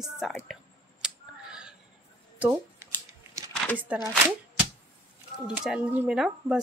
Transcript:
Start. तो इस तरह से ये चैलेंज मेरा बस।